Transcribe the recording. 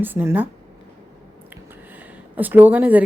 నిన్న స్లోగానే జరిగింది.